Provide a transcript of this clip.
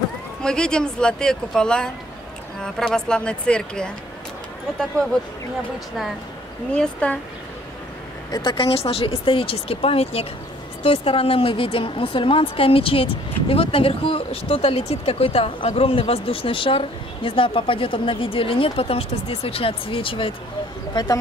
Мы видим золотые купола православной церкви. Вот такое вот необычное место. Это, конечно же, исторический памятник. С той стороны мы видим мусульманская мечеть. И вот наверху что-то летит, какой-то огромный воздушный шар. Не знаю, попадет он на видео или нет, потому что здесь очень отсвечивает. Поэтому